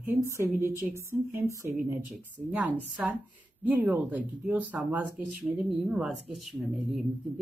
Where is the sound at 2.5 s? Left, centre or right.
Right.